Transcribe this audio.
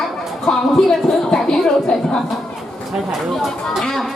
ของที่ระลึกจากพี่รุธเลยค่ะ ให้ถ่ายรูป อ่ะ